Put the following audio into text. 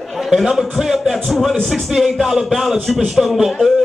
And I'm going to clear up that $268 balance you've been struggling with all.